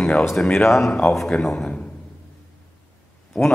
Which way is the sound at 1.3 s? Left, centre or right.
Centre.